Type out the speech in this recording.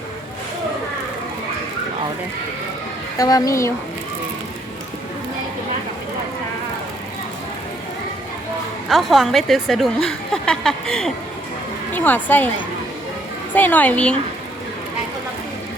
เอาเด้อ แต่ว่ามีอยู่ เอาของไปตึกสะดุ้ง มีหัวไส้ ไส้หน่อยวิ่ง ได้คนละครึ่ง